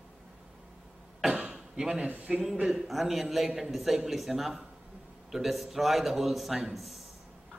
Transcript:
Even a single unenlightened disciple is enough to destroy the whole science.